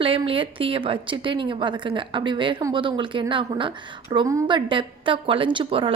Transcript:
ஃப்ளேம்லேயே தீயை வச்சுட்டு நீங்கள் வதக்குங்க. அப்படி வேகும்போது உங்களுக்கு என்ன ஆகும்னா ரொம்ப டெப்த்தாக குழஞ்சி போகிற.